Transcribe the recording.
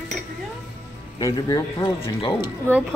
Those are real pearls and gold. Real.